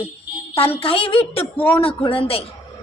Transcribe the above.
தன் கைவிட்டு போன குழந்தை.